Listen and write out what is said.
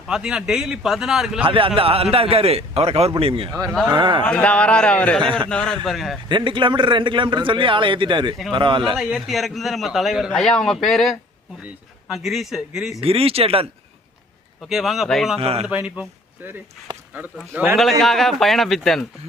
பாத்தீங்கன்னா daily 16 kilo. அது அந்த அந்த இருக்காரு, அவரை கவர் பண்ணிருங்க. அந்த வராரு அவரு. தலைவர் இந்த வராரு பாருங்க. 2 கிலோமீட்டர் 2 கிலோமீட்டர் சொல்லி ஆளை ஏத்திட்டாரு. பரவாயில்ல. ஏத்தி இறக்குனது நம்ம தலைவர் தான். ஐயா, உங்க பேரு? கிரீஷ், கிரீஷ். கிரீஷ் சேட்டன். ஓகே, வாங்க போகலாம், தொடர்ந்து பயணிப்போம். உங்களுக்காக பயணப்பித்தன்.